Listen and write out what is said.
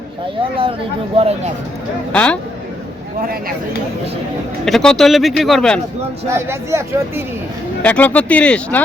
হ্যাঁ, এটা কত হলে বিক্রি করবেন? 1,30,000 না?